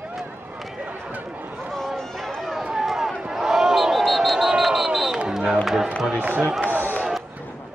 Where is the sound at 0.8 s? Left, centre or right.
Right.